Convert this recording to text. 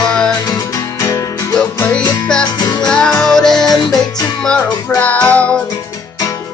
We'll play it fast and loud and make tomorrow proud.